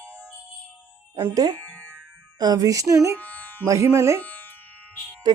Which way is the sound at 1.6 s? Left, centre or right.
Left.